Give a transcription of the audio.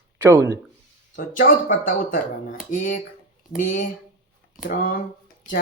14. તો 14 પત્તા ઉતરવાના. 1, 2, 3.